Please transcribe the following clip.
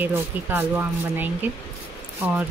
लौकी का हलवा हम बनाएंगे। और।